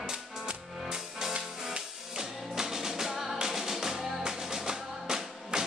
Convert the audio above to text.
Je ne suis pas.